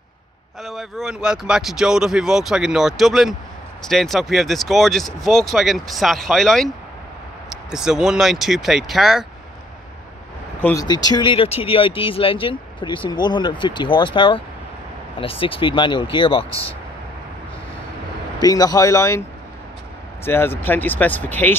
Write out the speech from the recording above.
Hello everyone, welcome back to Joe Duffy Volkswagen North Dublin. Today in stock we have this gorgeous Volkswagen Passat Highline. This is a 192 plate car. Comes with the 2 litre TDI diesel engine, producing 150 horsepower and a 6-speed manual gearbox. Being the Highline, it has plenty of specifications.